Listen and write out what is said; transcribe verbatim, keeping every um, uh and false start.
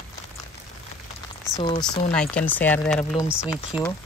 So soon I can share their blooms with you.